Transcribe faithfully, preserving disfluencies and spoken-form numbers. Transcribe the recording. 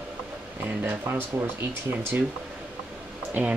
And uh, final score is eighteen and two. And